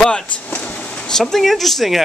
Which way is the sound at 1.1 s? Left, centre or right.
Centre.